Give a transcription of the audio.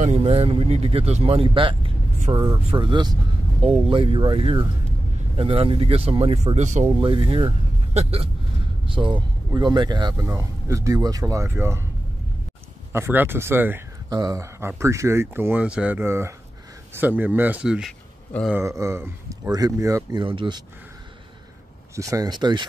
Money, man. We need to get this money back for this old lady right here. And then I need to get some money for this old lady here. So we're gonna make it happen though. It's DWest for life, y'all. I forgot to say, I appreciate the ones that sent me a message or hit me up, you know, just saying stay